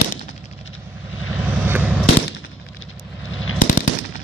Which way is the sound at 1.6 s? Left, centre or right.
Centre.